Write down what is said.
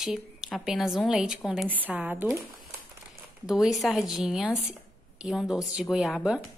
Apenas um leite condensado, duas sardinhas e um doce de goiaba.